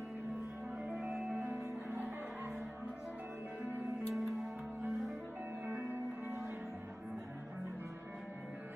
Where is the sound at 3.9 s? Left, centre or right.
Centre.